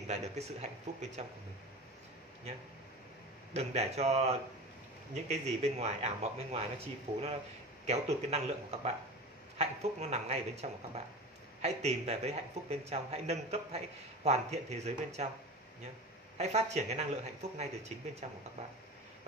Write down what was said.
Về được cái sự hạnh phúc bên trong của mình nhé. Đừng để cho những cái gì bên ngoài, ảo mộng bên ngoài nó chi phối, nó kéo tụt cái năng lượng của các bạn. Hạnh phúc nó nằm ngay bên trong của các bạn. Hãy tìm về với hạnh phúc bên trong, hãy nâng cấp, hãy hoàn thiện thế giới bên trong nhé. Hãy phát triển cái năng lượng hạnh phúc ngay từ chính bên trong của các bạn.